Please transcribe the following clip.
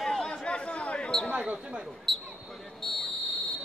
Trzymaj go, trzymaj go.